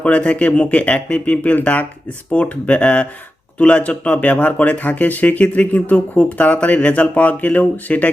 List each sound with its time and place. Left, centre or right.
0.0 s speech: left